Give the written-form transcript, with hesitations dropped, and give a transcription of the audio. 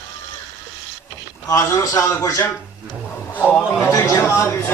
Ağzına sağlık hocam. Bütün cemaat.